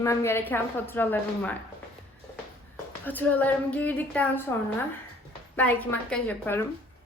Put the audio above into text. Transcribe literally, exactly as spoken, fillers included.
Girmem gereken faturalarım var. Faturalarımı girdikten sonra belki makyaj yaparım.